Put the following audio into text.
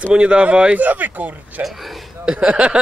Mu nie dawaj. Co wy kurcze?